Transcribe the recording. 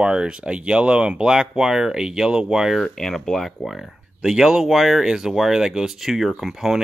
Wires, a yellow and black wire, a yellow wire, and a black wire. The yellow wire is the wire that goes to your component.